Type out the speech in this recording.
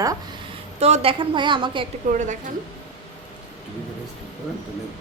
তো দেখান ভাইয়া, আমাকে একটা করে দেখান। ভিডিওটা স্কিপ করেন তাহলে।